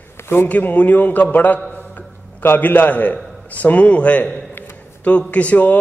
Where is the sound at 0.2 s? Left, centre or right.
Left.